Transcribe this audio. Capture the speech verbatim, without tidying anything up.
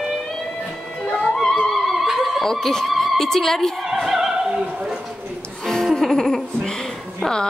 Okey, Icing lari. Ha.